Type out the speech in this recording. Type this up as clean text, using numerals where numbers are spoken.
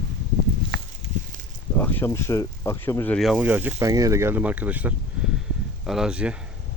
Akşam üzeri yağmur yağacak. Ben yine de geldim arkadaşlar araziye.